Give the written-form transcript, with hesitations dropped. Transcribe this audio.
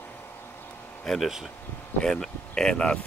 And I